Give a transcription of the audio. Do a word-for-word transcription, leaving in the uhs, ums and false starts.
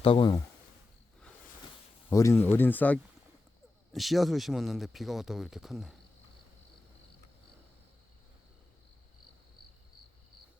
왔다고요. 어린 어린 싹 씨앗으로 심었는데 비가 왔다고 이렇게 컸네.